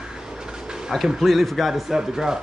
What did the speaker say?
I completely forgot to set up the grout.